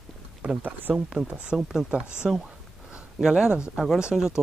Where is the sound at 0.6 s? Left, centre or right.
Right.